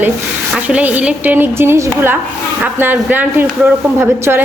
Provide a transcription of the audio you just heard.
আসলে ইলেকট্রনিক জিনিসগুলা আপনার গ্যারান্টির উপর ওরকমভাবে চলে।